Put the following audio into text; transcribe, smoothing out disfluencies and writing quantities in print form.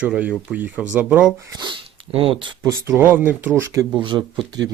Вчора його поїхав, забрав. От, постругав ним трошки, бо вже потрібно.